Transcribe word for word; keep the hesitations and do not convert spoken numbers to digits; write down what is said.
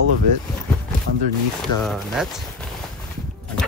All of it underneath the net.